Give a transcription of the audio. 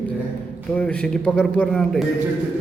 ഇപ്പോൾ ശരിപ്പകർപ്പ് പറഞ്ഞാണ്ട്.